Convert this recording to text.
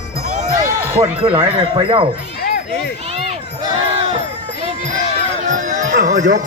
คนคือหลายในพะเยา อ้าวยก